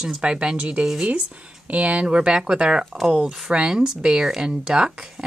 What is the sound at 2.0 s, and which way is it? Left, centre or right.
Speech, right.